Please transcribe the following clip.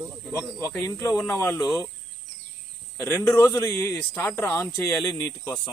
ఒక ఇంట్లో ఉన్న వాళ్ళు 2 రోజులు ఈ స్టార్టర్ ఆన్ చేయాలి నీటి కోసం.